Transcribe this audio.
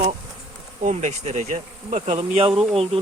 15 derece. Bakalım yavru olduğunu.